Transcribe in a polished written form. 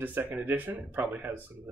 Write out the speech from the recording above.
The second edition, it probably has some of the